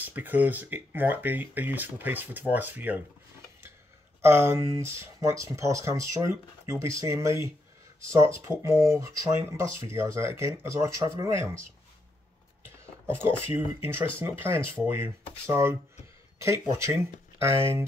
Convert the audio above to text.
because it might be a useful piece of advice for you. And once my pass comes through, you'll be seeing me start to put more train and bus videos out again as I travel around. I've got a few interesting little plans for you, so keep watching and